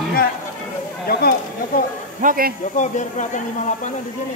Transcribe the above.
Enggak. Joko, Joko. Oke. Joko biar kelihatan 58-nya di sini.